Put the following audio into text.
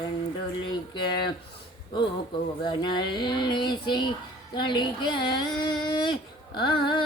தொலிக்க பூக்குக நல்லிசை கழிக.